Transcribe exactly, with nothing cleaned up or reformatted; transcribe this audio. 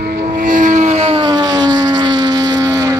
(no speech)